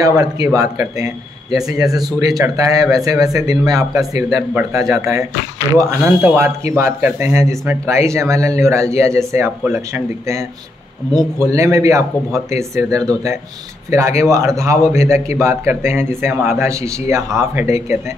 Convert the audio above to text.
वर्त की बात करते हैं, जैसे जैसे सूर्य चढ़ता है वैसे वैसे दिन में आपका सिर दर्द बढ़ता जाता है। फिर वो अनंतवात की बात करते हैं जिसमें ट्राइजेमिनल न्यूराल्जिया जैसे आपको लक्षण दिखते हैं, मुंह खोलने में भी आपको बहुत तेज़ सिर दर्द होता है। फिर आगे वो अर्धावभेदक की बात करते हैं जिसे हम आधा शीशी या हाफ हेडेक कहते हैं।